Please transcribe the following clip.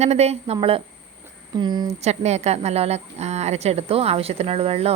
അങ്ങനെ ദേ നമ്മൾ ചട്നിയൊക്കെ നല്ലപോലെ അരച്ചെടുത്തു. ആവശ്യത്തിനുള്ള വെള്ളം.